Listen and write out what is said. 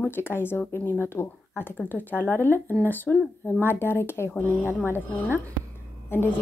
ጭቃ ይዘው የሚመጡ አትክልቶች አሉ አይደለ? እነሱን ማዳረቂያ ይሆነኛል ማለት ነው። እና እንደዚህ።